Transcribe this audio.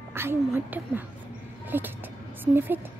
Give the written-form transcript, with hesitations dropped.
I want the mouth. Lick it, sniff it.